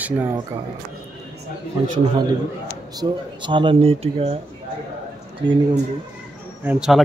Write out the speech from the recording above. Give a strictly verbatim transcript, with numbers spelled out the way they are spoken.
ఒక function hall ఇది. So చాలా నీట్గా క్లీన్గా ఉంది అండ్ చాలా.